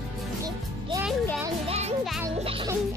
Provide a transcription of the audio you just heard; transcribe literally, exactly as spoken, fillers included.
Gang, gang, gang, gang, gang.